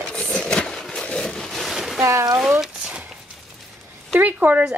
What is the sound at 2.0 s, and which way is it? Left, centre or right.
Speech, right.